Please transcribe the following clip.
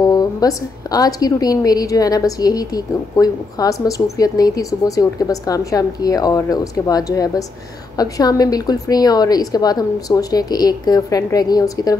बस आज की रूटीन मेरी जो है ना बस यही थी, कोई ख़ास मसरूफियत नहीं थी। सुबह से उठ के बस काम शाम किए और उसके बाद जो है बस अब शाम में बिल्कुल फ्री हैं। और इसके बाद हम सोच रहे हैं कि एक फ्रेंड रह गई है उसकी तरफ।